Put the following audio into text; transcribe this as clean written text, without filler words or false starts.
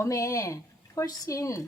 봄에 훨씬.